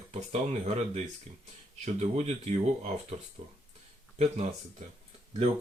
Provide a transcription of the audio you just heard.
Поставлених Городецьким, що доводять його авторство. 15. Для